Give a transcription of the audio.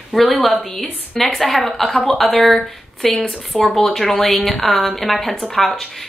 Really love these. Next, I have a couple other things for bullet journaling in my pencil pouch.